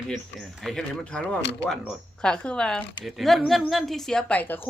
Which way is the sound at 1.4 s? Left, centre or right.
Left.